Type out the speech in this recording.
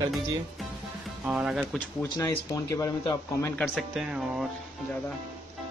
कर दीजिए। और अगर कुछ पूछना है इस फ़ोन के बारे में तो आप कमेंट कर सकते हैं। और ज़्यादा।